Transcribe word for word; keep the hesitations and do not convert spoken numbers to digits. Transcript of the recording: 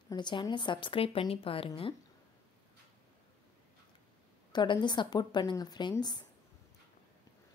என்னோடய சேனலை சப்ஸ்கிரைப் பண்ணி பாருங்கள். தொடர்ந்து சப்போர்ட் பண்ணுங்கள் ஃப்ரெண்ட்ஸ்.